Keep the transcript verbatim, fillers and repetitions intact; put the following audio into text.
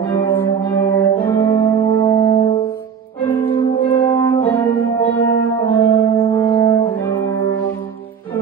(no speech)